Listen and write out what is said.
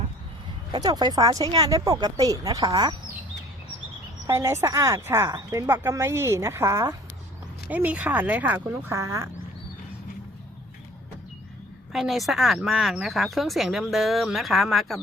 กระจกไฟฟ้าใช้งานได้ปกตินะคะ ภายในสะอาดค่ะ เป็นเบาะกำมะหยี่นะคะ ไม่มีขาดเลยค่ะคุณลูกค้า ภายในสะอาดมากนะคะ เครื่องเสียงเดิมๆนะคะ มากับ